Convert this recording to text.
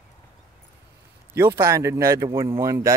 You'll find another one one day.